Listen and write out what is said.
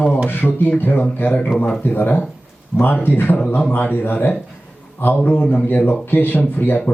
ಶ್ರುತಿ ಅಂತ ಹೇಳಿ ಒಂದು ಕ್ಯಾರೆಕ್ಟರ್ ಮಾಡ್ತಿದ್ದಾರೆ, ಮಾಡ್ತಿದ್ದಾರಲ್ಲ, ಮಾಡಿದ್ದಾರೆ. ಅವರು ನಮಗೆ ಲೊಕೇಶನ್ ಫ್ರೀಯಾಗಿ.